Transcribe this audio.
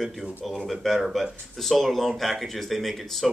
Could do a little bit better, but the solar loan packages, they make it so